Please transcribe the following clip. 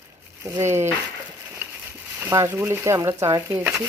যে বাঁশগুলিতে আমরা চা খেয়েছি।